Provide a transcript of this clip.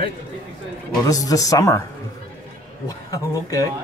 Well, this is the summer. Wow, okay.